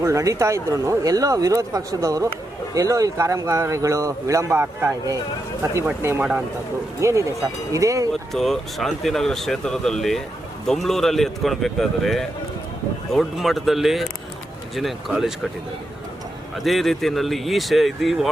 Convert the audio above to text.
ನಡೀತಾ ಇದ್ರು ಎಲ್ಲೋ ವಿರೋಧ ಪಕ್ಷದವರು ಎಲ್ಲೋ ಇಲ್ಲಿ ಕಾಮಗಾರಿಗಳು ವಿಳಂಬ ಆಗ್ತಾ ಇದೆ, ಪ್ರತಿಭಟನೆ ಮಾಡೋ ಅಂಥದ್ದು ಏನಿದೆ ಸರ್? ಇದೇ ಇವತ್ತು ಶಾಂತಿನಗರ ಕ್ಷೇತ್ರದಲ್ಲಿ ದೊಮ್ಲೂರಲ್ಲಿ ಎತ್ಕೊಳ್ಬೇಕಾದ್ರೆ ದೊಡ್ಡ ಮಟ್ಟದಲ್ಲಿ ಇಂಜಿನಿಯರಿಂಗ್ ಕಾಲೇಜ್ ಕಟ್ಟಿದ್ದಾರೆ. ಅದೇ ರೀತಿಯಲ್ಲಿ ಈ.